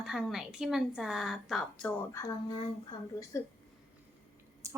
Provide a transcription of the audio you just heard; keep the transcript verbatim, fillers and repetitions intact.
ทางไหนที่มันจะตอบโจทย์พลังงานความรู้สึก